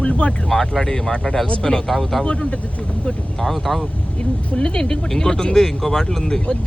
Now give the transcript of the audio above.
Full bottle. మాట్లాడి మాట్లాడి అలసిపోయినావు. తాగు తాగు. ఇంకోటి ఉంటుంది చూడు, ఇంకోటి. తాగు తాగు. ఫుల్ ఇంటికి. ఇంకోటి ఉంది, ఇంకో బాటిల్ ఉంది. వద్దు.